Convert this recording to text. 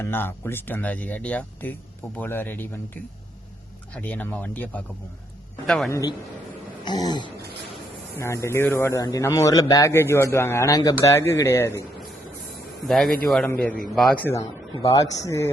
அண்ணா குளிச்சுட்டு வந்தாச்சு கேட்டியா, பூ போல் ரெடி பண்ணிட்டு அப்படியே நம்ம வண்டியை பார்க்க போவோம். இந்த வண்டி நான் டெலிவரி ஓடு வண்டி. நம்ம ஊரில் பேக்கேஜ் ஓட்டுவாங்க, ஆனால் இங்கே பேக்கு கிடையாது. பேக்கேஜ் ஓட முடியாது, பாக்ஸு தான். பாக்ஸு.